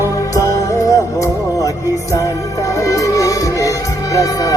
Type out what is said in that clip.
มาฮอดอีสานใต้ ประสา